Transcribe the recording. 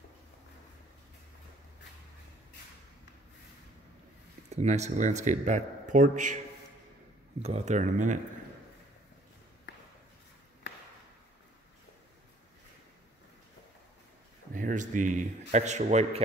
It's a nice landscape back porch. We'll go out there in a minute. And here's the extra white